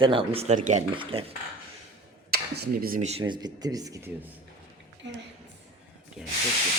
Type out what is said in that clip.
Almışlar gelmişler. Şimdi bizim işimiz bitti, biz gidiyoruz. Evet. Gerçek.